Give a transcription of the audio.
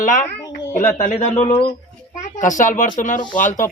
ఇలా తల్లిదండ్రులు కష్టాలు పడుతున్నారు. వాళ్ళతో.